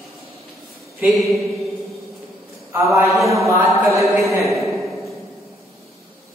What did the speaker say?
ठीक, अब आइए हम बात कर लेते हैं।